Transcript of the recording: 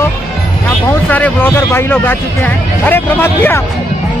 यहाँ बहुत सारे ब्लॉगर भाई लोग आ चुके हैं। अरे प्रभात भैया।